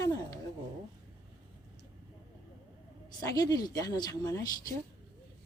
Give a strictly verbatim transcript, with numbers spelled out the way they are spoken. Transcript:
하나요, 요거. 싸게 드릴 때 하나 장만하시죠.